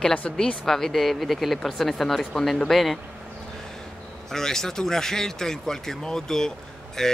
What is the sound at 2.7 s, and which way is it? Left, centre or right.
Speech, centre.